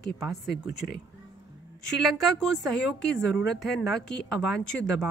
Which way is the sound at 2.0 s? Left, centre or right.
Centre.